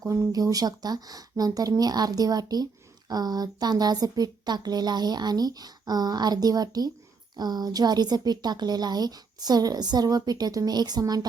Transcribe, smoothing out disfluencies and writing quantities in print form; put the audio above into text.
घेऊ शकता. नंतर मी अर्धी वाटी तांदळाचं पीठ टाकलेलं आहे आणि अर्धी वाटी ज्वारीचं पीठ टाकलेलं आहे. सर्व पिठे तुम्ही एक समान.